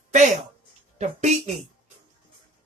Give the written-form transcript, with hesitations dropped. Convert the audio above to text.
Failed to beat me.